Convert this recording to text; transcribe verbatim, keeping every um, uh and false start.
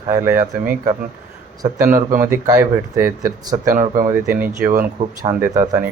खायला या तुम्ही, कारण सत्त्याण्णव रुपयामध्ये काय भेटते? तर सत्त्याण्णव रुपयामध्ये त्यांनी जेवण खूप छान देतात आणि.